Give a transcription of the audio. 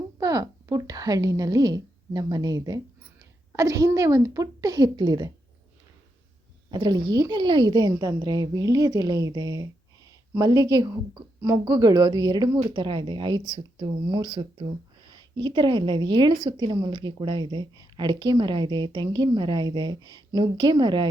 ತುಂಬ ಪುಟ್ಟ ಹಳ್ಳಿನಲ್ಲಿ ನಮ್ಮ ಮನೆ ಇದೆ. ಅದ್ರ ಹಿಂದೆ ಒಂದು ಪುಟ್ಟ ಹಿತ್ತಲಿದೆ. ಅದರಲ್ಲಿ ಏನೆಲ್ಲ ಇದೆ ಅಂತಂದರೆ ವೀಳ್ಯದೆಲೆ ಇದೆ, ಮಲ್ಲಿಗೆ ಮೊಗ್ಗುಗಳು, ಅದು 2-3 ಥರ ಇದೆ, 5 ಸುತ್ತು, 3 ಸುತ್ತು, ಈ ಥರ ಎಲ್ಲ ಇದೆ. 7 ಸುತ್ತಿನ ಮಲ್ಲಿಗೆ ಕೂಡ ಇದೆ. ಅಡಿಕೆ ಮರ ಇದೆ, ತೆಂಗಿನ ಮರ ಇದೆ, ನುಗ್ಗೆ ಮರ.